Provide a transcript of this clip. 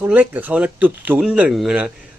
เขาเล็กกับเขานะ.01นะ